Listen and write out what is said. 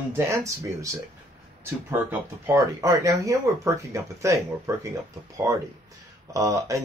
Dance music to perk up the party. All right, now here we're perking up a thing. We're perking up the party. And